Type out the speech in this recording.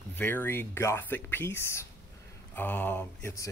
Very gothic piece. It's